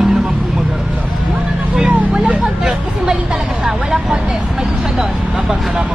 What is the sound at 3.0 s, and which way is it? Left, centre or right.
Vehicle, centre.